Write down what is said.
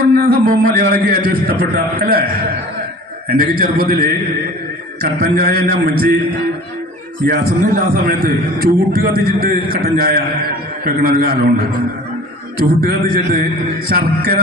പറഞ്ഞ സംഭവം മലയാളിക്ക് ഏറ്റവും ഇഷ്ടപ്പെട്ട അല്ലേ? എന്റെയൊക്കെ ചെറുപ്പത്തില് കട്ടൻ ചായ എന്റെ അമ്മച്ചി ഗ്യാസൊന്നും ഇല്ല ആ സമയത്ത് ചൂട്ട് കത്തിച്ചിട്ട് കട്ടൻ ചായ വെക്കണ ഒരു കാലമുണ്ട്. ചൂട്ട് കത്തിച്ചിട്ട് ശർക്കര.